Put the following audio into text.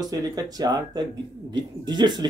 से लेकर 4 तक डिजिट्स।